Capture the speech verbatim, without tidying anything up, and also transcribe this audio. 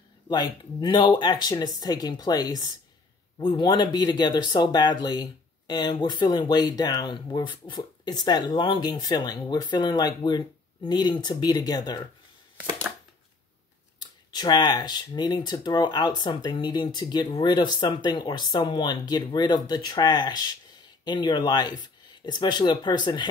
Like no action is taking place. We want to be together so badly, and we're feeling weighed down. We're, it's that longing feeling. We're feeling like we're needing to be together. Trash, needing to throw out something, needing to get rid of something or someone, get rid of the trash in your life, especially a person